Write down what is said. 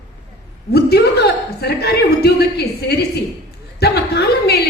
ಉದ್ಯೋಗ, ಸರ್ಕಾರಿ ಉದ್ಯೋಗಕ್ಕೆ ಸೇರಿಸಿ ತಮ್ಮ ಕಾಲ ಮೇಲೆ.